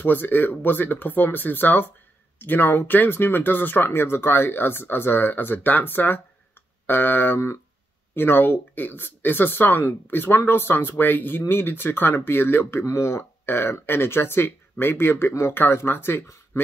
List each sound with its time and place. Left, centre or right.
0.0 s speech: left